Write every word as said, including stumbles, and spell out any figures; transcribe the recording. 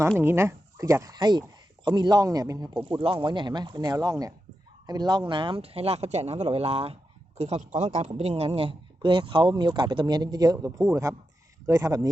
น้ำอย่างนี้นะคืออยากให้เขามีร่องเนี่ยเป็นผมขุดร่องไว้เนี่ยเห็นไหมเป็นแนวร่องเนี่ย ให้เป็นร่องน้ำให้รากเขาแจะน้ำตลอดเวลา คือความต้องการผมเป็นอย่างนั้นไงเพื่อให้เขามีโอกาสเป็นตัวเมียได้เยอะๆตัวผู้นะครับเลยทำแบบนี้